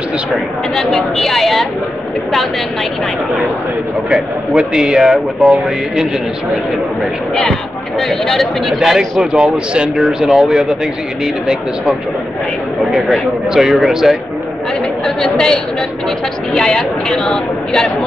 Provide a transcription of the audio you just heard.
The screen. And then with EIS, $6,099. Okay, with all the engine instrument information. Yeah. And so you notice when you And that includes all the senders and all the other things that you need to make this functional. Right. Okay, great. So you were going to say? I was going to say, you notice when you touch the EIS panel, you got a